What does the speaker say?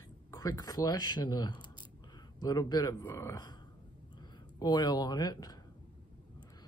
Quick flush and a little bit of oil on it.